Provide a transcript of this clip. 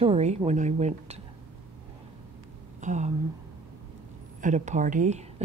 Story when I went at a party.